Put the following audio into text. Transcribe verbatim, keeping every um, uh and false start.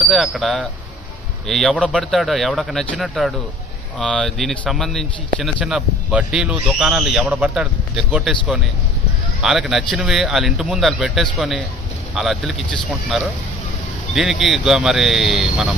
అక్కడ ఎవడ పడతాడో ఎవడకు నచ్చినట్టాడు. దీనికి సంబంధించి చిన్న చిన్న బడ్డీలు దుకాణాలు ఎవడ పడతాడు దిగ్గొట్టేసుకొని వాళ్ళకి నచ్చినవి వాళ్ళ ఇంటి ముందు వాళ్ళు పెట్టేసుకొని వాళ్ళ అద్దెలకి ఇచ్చేసుకుంటున్నారు. దీనికి మరి మనం.